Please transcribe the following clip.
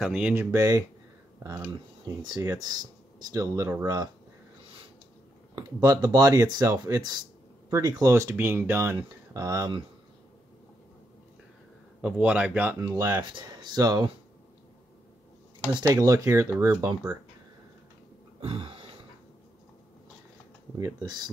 On the engine bay, you can see it's still a little rough, but the body itself, it's pretty close to being done of what I've gotten left. So let's take a look here at the rear bumper. We get this.